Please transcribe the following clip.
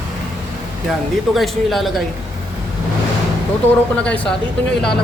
Yan, dito guys nyo ilalagay. Tuturo ko na guys ha, dito nyo ilalagay.